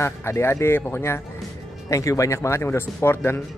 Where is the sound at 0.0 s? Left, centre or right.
Left.